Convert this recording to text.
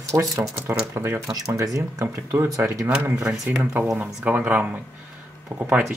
Fossil, которые продает наш магазин, комплектуются оригинальным гарантийным талоном с голограммой. Покупайте.